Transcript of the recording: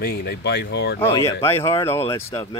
Mean. They bite hard. Oh, yeah, bite hard, all that stuff, man.